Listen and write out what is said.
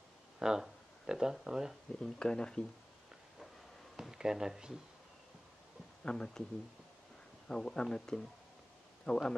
Ha, tak tahu apa dia? In kana fi. In kana fi amatihi aw amatin. Aw.